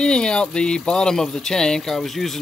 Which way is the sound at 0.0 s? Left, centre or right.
Left.